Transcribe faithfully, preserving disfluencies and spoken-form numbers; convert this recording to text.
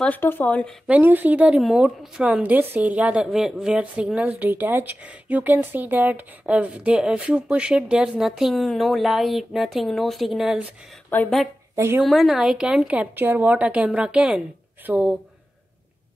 First of all, when you see the remote from this area that where, where signals detach, you can see that uh, they, if you push it, there's nothing, no light, nothing, no signals. I bet the human eye can't capture what a camera can. So.